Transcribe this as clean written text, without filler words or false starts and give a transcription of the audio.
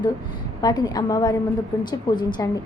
వాటిని అమ్మవారి ముందు ఉంచి పూజించండి.